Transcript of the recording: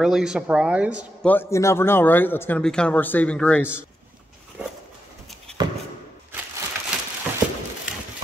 Really surprised, but you never know, right? That's going to be kind of our saving grace.